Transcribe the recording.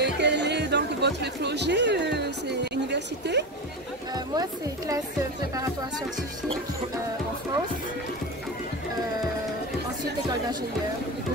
Quel est donc votre projet, c'est université ? Moi, c'est classe préparatoire scientifique en France. Ensuite, école d'ingénieur.